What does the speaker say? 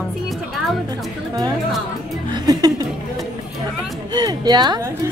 Sing a Tagalog song, Filipino song. Yeah?